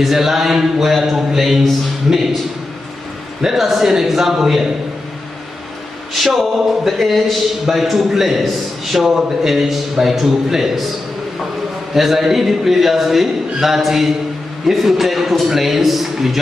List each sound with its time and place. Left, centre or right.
0.0 s a man's voice: centre
3.4 s a man's voice: centre
6.2 s a man's voice: centre
11.9 s a man's voice: centre